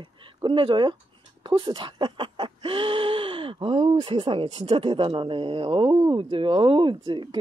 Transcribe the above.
끝내줘요? 포스 잘. 어우, 세상에 진짜 대단하네. 어우, 어우.